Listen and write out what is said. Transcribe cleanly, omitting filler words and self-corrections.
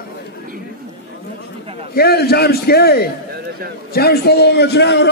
Кел, Жамшитке. Жамшит болгонго чырак.